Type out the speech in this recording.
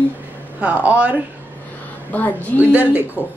हाँ, और भाजी। इधर देखो।